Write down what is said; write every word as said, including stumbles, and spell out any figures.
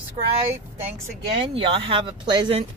Subscribe. Thanks again. Y'all have a pleasant